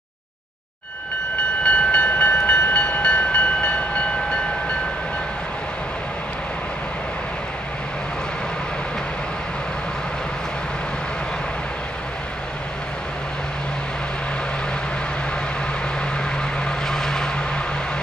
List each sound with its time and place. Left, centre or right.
1.6 s train: centre
16.3 s vehicle: centre